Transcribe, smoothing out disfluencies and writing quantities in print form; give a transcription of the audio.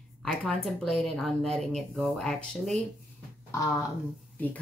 I contemplated on letting it go actually, because